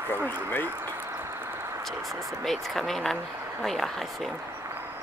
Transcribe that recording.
Comes the mate. Jay says the mate's coming, and oh yeah, I see him.